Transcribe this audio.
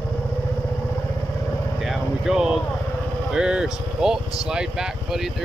Down we go. There's, oh, slide back, buddy.